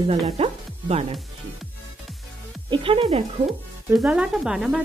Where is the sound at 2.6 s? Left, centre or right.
Centre.